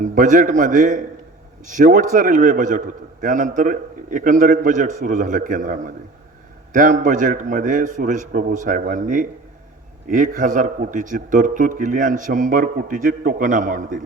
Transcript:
बजेटमध्ये शेवटचं railway budget होतं, त्यानंतर एकंदरीत बजेट सुरू झालं केंद्रामध्ये. त्या बजेटमध्ये सुरेश प्रभू साहेबांनी 1000 कोटीची तरतूद केली आणि 100 कोटीची टोकन अमाऊंट दिली.